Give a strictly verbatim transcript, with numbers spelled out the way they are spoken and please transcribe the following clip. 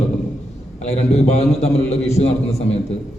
നടക്കുന്നു, അല്ലെങ്കിൽ രണ്ട് വിഭാഗങ്ങൾ തമ്മിലുള്ള ഒരു ഇഷ്യൂ നടക്കുന്ന സമയത്ത്.